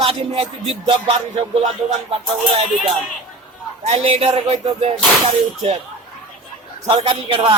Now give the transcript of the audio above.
লাঠি নিয়ে আসি, দিপ বাড়ি সবগুলা দোকান পাটটা উড়াই দিতাম, তাইলে এটারে কইতো যে সরকারি উচ্ছেদ, সরকারি কেডা।